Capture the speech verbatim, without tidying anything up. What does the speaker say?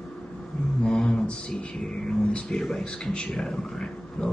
And then let's see here. Only the speeder bikes can shoot at them. Alright.